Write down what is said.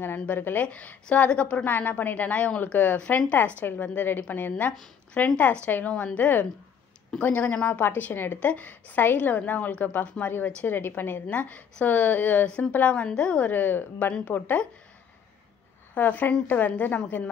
நண்பர்களே. ஸோ அதுக்கப்புறம் நான் என்ன பண்ணிட்டேன்னா, இவங்களுக்கு front hair style வந்து ரெடி பண்ணியிருந்தேன். ஃப்ரண்ட் ஹேர் ஸ்டைலும் வந்து கொஞ்சம் கொஞ்சமாக பார்ட்டிஷன் எடுத்து சைடில் வந்து அவங்களுக்கு பஃப் மாதிரி வச்சு ரெடி பண்ணியிருந்தேன். ஸோ சிம்பிளாக வந்து ஒரு பன் போட்டு ஃப்ரண்ட்டு வந்து நமக்கு இந்த